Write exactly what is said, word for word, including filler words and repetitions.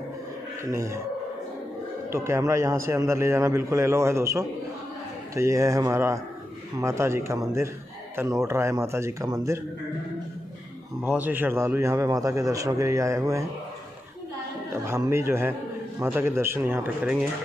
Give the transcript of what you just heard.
कि नहीं है। तो कैमरा यहाँ से अंदर ले जाना बिल्कुल अलाउ है दोस्तों। तो ये है हमारा माता जी का मंदिर, तनोट राय माता जी का मंदिर। बहुत से श्रद्धालु यहाँ पे माता के दर्शनों के लिए आए हुए हैं। अब हम भी जो है माता के दर्शन यहाँ पे करेंगे।